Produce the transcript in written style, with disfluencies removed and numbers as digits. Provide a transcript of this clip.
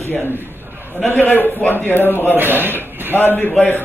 عندي أنا اللي غيوقفوا عندي هنا المغاربة، ها اللي بغى.